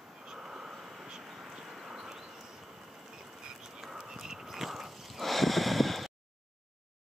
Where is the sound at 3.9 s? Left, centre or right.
Centre.